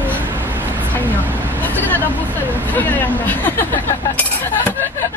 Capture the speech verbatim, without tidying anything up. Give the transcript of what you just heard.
살려. 어떻게 다 나 못 살려. 살려야 한다.